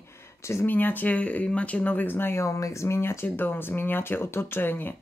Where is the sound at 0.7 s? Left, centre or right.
Left.